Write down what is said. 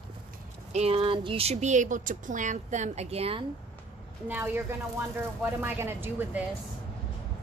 And you should be able to plant them again. Now you're gonna wonder, what am I gonna do with this?